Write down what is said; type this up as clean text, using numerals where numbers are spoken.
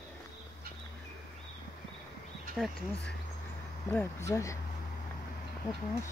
Tertemiz. Gayet güzel yapılmış.